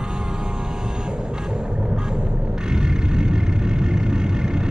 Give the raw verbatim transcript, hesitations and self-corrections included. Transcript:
(no speech)